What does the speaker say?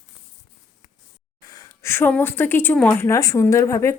সমস্ত কিছু মশলা সুন্দরভাবে।